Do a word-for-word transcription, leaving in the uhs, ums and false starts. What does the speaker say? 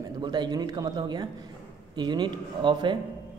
तो बोलता है यूनिट का मतलब हो गया unit of A.